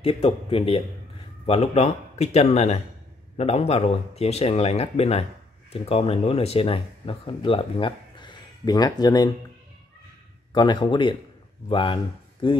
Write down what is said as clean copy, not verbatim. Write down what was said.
Tiếp tục truyền điện. Và lúc đó cái chân này này nó đóng vào rồi thì nó sẽ lại ngắt bên này, chân com này nối NC này nó lại bị ngắt cho nên con này không có điện và cứ.